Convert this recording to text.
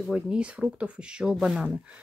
Сегодня из фруктов еще бананы.